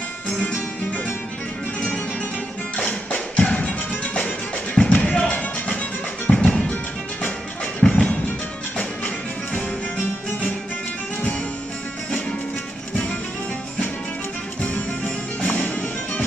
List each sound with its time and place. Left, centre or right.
0.4 s music: left
2.8 s music: left
7.9 s music: left
9.5 s music: left
14.6 s music: left